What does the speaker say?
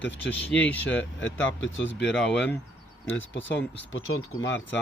Te wcześniejsze etapy, co zbierałem z początku marca.